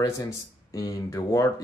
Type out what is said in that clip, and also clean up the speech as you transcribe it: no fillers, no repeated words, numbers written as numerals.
Presence in the world.